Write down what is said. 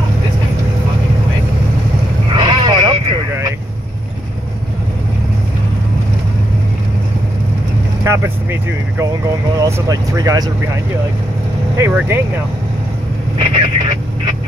This guy's pretty fucking quick. I caught up to a guy. Happens to me too. You're going, going, going. All of a sudden, like three guys are behind you. Like, hey, we're a gang now.